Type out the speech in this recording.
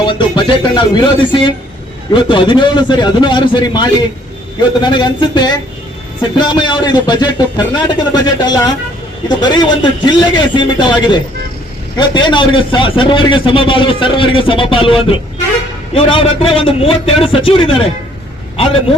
ಒಂದು ಬಜೆಟ್ ಅನ್ನ ವಿರೋಧಿಸಿ ಇವತ್ತು 17 ಸರಿ, 16 ಸರಿ ಮಾಡಿ, ಇವತ್ತು ನನಗೆ ಅನ್ಸುತ್ತೆ ಸಿದ್ದರಾಮಯ್ಯ ಅವರು ಇದು ಬಜೆಟ್ ಕರ್ನಾಟಕದ ಬಜೆಟ್ ಅಲ್ಲ, ಇದು ಬರೀ ಒಂದು ಜಿಲ್ಲೆಗೆ ಸೀಮಿತವಾಗಿದೆ. ಇವತ್ತೇನು ಅವ್ರಿಗೆ ಸರ್ವರಿಗೆ ಸಮಪಾಲು, ಸರ್ವರಿಗೆ ಸಮಪಾಲು ಅಂದ್ರು. ಇವ್ರು ಅವ್ರ ಹತ್ರ ಒಂದು 32 ಸಚಿವರಿದ್ದಾರೆ. ಆದ್ರೆ.